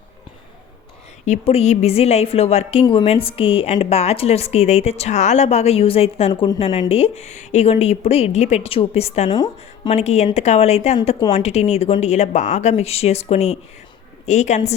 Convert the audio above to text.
ఇప్పుడు ఈ బిజీ లైఫ్లో వర్కింగ్ ఉమెన్స్కి అండ్ బ్యాచిలర్స్కి ఇదైతే చాలా బాగా యూజ్ అవుతుంది అనుకుంటున్నానండి. ఇగోండి ఇప్పుడు ఇడ్లీ పెట్టి చూపిస్తాను. మనకి ఎంత కావాలైతే అంత క్వాంటిటీని ఇదిగోండి ఇలా బాగా మిక్స్ చేసుకొని ఈ.